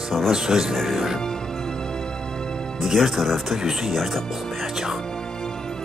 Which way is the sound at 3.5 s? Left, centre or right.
Centre.